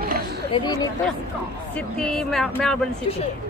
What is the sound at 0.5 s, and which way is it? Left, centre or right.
Speech, centre.